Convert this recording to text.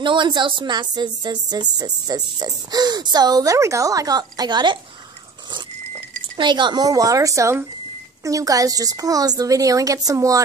No one's else masses. So there we go. I got it. I got more water, so you guys just pause the video and get some water.